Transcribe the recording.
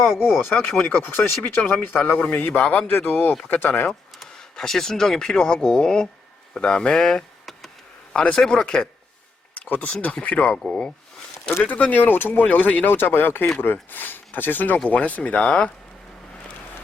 하고 생각해보니까 국산 12.3mm 달라고 그러면 이 마감재도 바뀌었잖아요. 다시 순정이 필요하고, 그 다음에 안에 쇠 브라켓 그것도 순정이 필요하고, 여기를 뜯은 이유는 오청보는 여기서 인아웃 잡아요. 케이블을 다시 순정 복원했습니다.